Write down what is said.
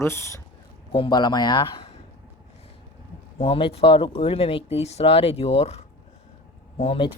Bombalamaya. Muhammed Faruk ölmemekte ısrar ediyor. Muhammed.